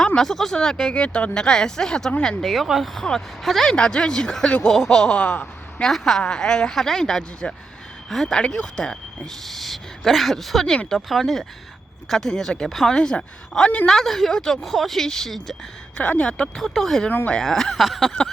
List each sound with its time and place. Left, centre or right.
0.2 s speech: centre
2.4 s speech: centre
2.9 s speech: centre
3.8 s speech: centre
5.1 s speech: left
5.8 s speech: centre
9.5 s speech: centre
12.9 s speech: centre
16.0 s speech: left
16.6 s speech: centre